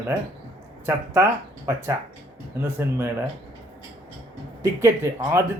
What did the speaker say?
ചത്ത പച്ച എന്ന സിനിമയുടെ ടിക്കറ്റ് ആദ്യത്തെ.